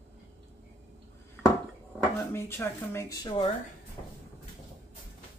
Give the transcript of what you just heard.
Let me check and make sure.